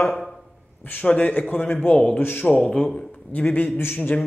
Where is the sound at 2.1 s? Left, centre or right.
Left.